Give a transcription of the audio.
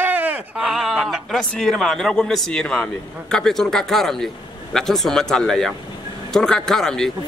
Ra sɩɩd maam, ra gomd sɩɩd maam ye. Ka pe tõnd ka karem ye, la tõnd sõma talla yam. Tõnd ka karem ye.